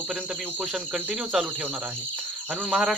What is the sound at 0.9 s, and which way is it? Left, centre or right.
Speech, centre.